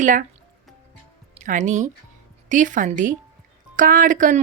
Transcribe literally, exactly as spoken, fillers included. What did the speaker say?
दिला आणि ती फांदी काडकन.